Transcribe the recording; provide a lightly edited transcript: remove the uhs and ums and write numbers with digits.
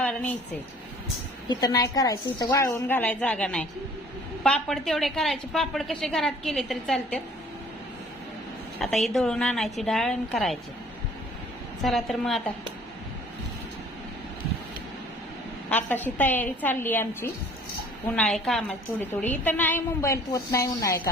गावाला न्यायचंय. इथं नाही करायचं, इथं वाळवून घालाय जागा नाही. पापड तेवढे करायचे, पापड कसे घरात केले तरी चालते. आता ही दळून आणायची डाळ आणि करायची. चला तर मग आता आताशी तयारी चालली आमची उन्हाळे कामाची थोडी थोडी. इथं नाही, मुंबईत होत नाही उन्हाळे काम.